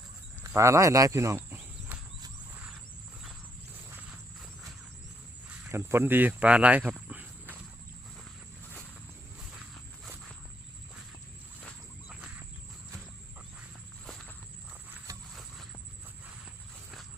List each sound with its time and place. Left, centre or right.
0.4 s speech: right
1.5 s insect: right
5.7 s speech: right
7.1 s a sound: right